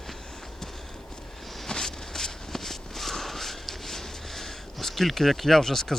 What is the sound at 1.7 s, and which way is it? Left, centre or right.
Walk, centre.